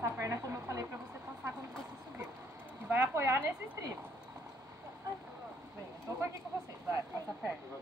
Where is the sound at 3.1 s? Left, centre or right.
Right.